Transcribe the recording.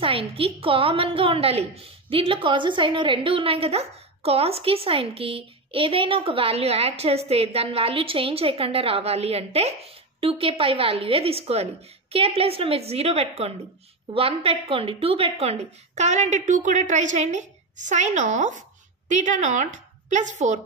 సైన్కి కామన్గా ఉండాలి. దీంట్లో కాజ్ సైన్ రెండు ఉన్నాయి కదా, కాస్కి సైన్కి ఏదైనా ఒక వాల్యూ యాడ్ చేస్తే దాని వాల్యూ చేంజ్ చేయకుండా రావాలి అంటే 2k పై వాల్యూయే తీసుకోవాలి. కే ప్లేస్లో మీరు 0 పెట్టుకోండి, 1 పెట్టుకోండి, 2 పెట్టుకోండి. కావాలంటే 2 కూడా ట్రై చేయండి. Sine of theta naught plus 4.